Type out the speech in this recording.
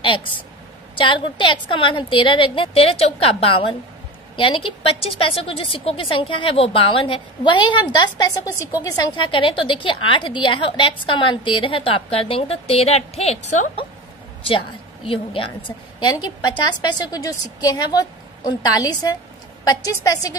x, 4 गुणते x का मान हम 13 रख दें, 13 चौका 52, यानी कि 25 पैसों की जो सिक्कों की संख्या है वो 52 है। वही हम 10 पैसों के सिक्कों की संख्या करें तो देखिए 8 दिया है और x का मान 13 है, तो आप कर देंगे तो 13 अट्ठे 104, ये हो गया आंसर। यानी कि 50 पैसे के जो सिक्के हैं वो 39 है, 25 पैसे के।